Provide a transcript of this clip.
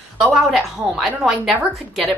Blowout at home. I don't know, I never could get it.